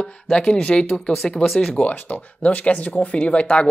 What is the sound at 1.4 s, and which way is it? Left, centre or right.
Speech, left.